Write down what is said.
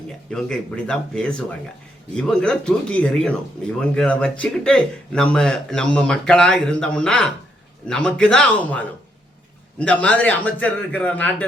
இவங்க இப்படி தான் பேசுவாங்க. இவங்களை தூக்கி எறியணும். இவங்களை வச்சுக்கிட்டு நம்ம மக்களாக இருந்தோம்னா நமக்கு தான் அவமானம். இந்த மாதிரி அமைச்சர் இருக்கிற நாட்டில்.